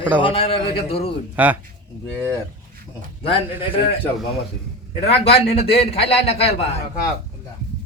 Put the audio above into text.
ধরুন। হ্যাঁ। বের। যান, এটা চল বামাসি। এটা রাখবেন, এটা দেন, খাইলে না খাইল ভাই। খাক।